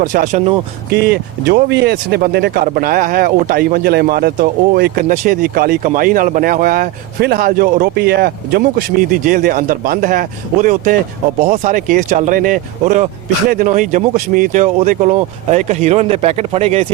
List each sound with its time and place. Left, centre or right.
0.0 s speech: right